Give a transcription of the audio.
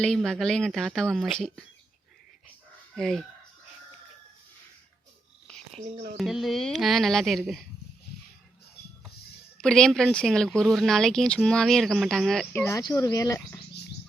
வேலையும் பார்க்கல எங்கள் தாத்தாவும் அம்மாச்சி. ஏய், ஆ நல்லா தான் இருக்குது. இப்படிதான் ஃப்ரெண்ட்ஸ் எங்களுக்கு ஒரு ஒரு நாளைக்கும் சும்மாவே இருக்க மாட்டாங்க, ஏதாச்சும் ஒரு வேலை.